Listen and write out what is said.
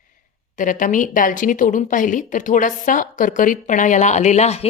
तर आता मी दालचिनी तोडून पाहिली तर थोडासा करकरीतपणा याला आलेला आहे.